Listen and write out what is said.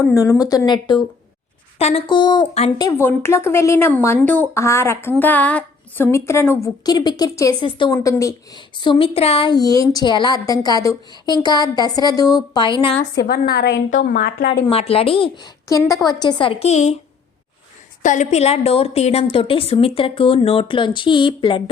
నులుముతున్నట్టు. తనకు అంటే ఒంట్లోకి వెళ్ళిన మందు ఆ రకంగా సుమిత్రను ఉక్కిరి బిక్కిరి చేసేస్తూ ఉంటుంది. సుమిత్ర ఏం చేయాలో అర్థం కాదు. ఇంకా దశరథు పైన శివనారాయణతో మాట్లాడి మాట్లాడి కిందకు వచ్చేసరికి తలుపు ఇలా డోర్ తీయడంతో సుమిత్రకు నోట్లోంచి బ్లడ్.